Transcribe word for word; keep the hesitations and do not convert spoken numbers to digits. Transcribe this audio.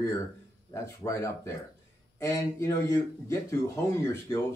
That's right up there. And, you know, you get to hone your skills.